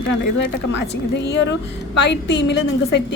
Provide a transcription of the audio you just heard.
ഇതുമായിട്ടൊക്കെ matching. ഇത് ഈ ഒരു വൈറ്റ് തീമിൽ നിങ്ങൾക്ക് സെറ്റ്.